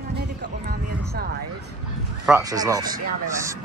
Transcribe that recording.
I nearly got one round the other side. Perhaps there's a lot of